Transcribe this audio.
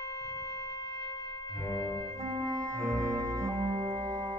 (no speech)